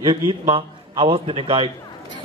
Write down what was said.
यो गीतमा आवाज दिने गायक।